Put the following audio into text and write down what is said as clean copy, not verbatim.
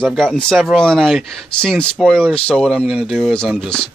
I've gotten several and I've seen spoilers, so what I'm going to do is I'm just